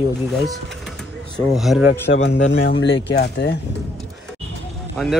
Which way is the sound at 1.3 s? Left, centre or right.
Centre.